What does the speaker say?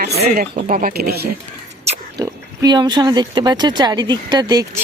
আসছে দেখো বাবাকে দেখে। তো প্রিয়ম সোনা দেখতে পাচ্ছ চারিদিকটা দেখছে।